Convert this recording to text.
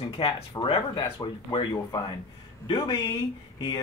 And Cats Forever. That's where you'll find Doobee. He